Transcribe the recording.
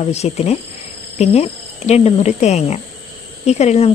ആവശ്യത്തിന്, പിന്നെ 2 മുറി തേങ്ങ. ഈ കറിയിൽ നമുക്ക്